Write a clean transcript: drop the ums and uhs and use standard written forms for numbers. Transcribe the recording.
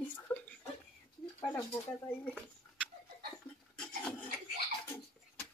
पटा बोका चाहिए।